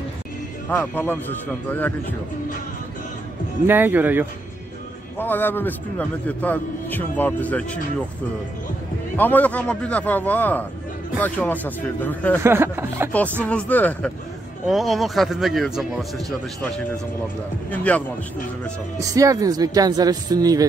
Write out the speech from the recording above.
Hə, parlament seçkilərində yəqin ki, yox. Nəyə görə yox? Valla nə bilim, heç bilmirəm, nə deyir, ta kim var bizə, kim yoxdur. Amma yox, amma bir nəfər var. Bəlkə ona səs verdim. Dostumuzdur. Onun xətrinə gedəcəm ora, seçkilərdə iştirak edəcəm, ola bilər. İndi yadıma düşdü, üzüm hesabı. İstəyərdinizmi gənclərə üstünlük?